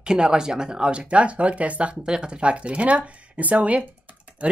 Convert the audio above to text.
كنا نرجع مثلا object ات، فوقتها يستخدم طريقه ال factory. هنا نسوي.